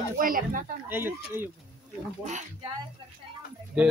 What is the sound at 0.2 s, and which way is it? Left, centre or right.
Speech, right.